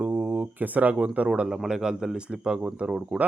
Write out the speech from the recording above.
ಕೆಸರಾಗುವಂಥ ರೋಡಲ್ಲ, ಮಳೆಗಾಲದಲ್ಲಿ ಸ್ಲಿಪ್ ಆಗುವಂಥ ರೋಡ್ ಕೂಡ.